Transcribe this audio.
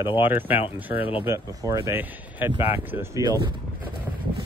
The water fountain for a little bit before they head back to the field.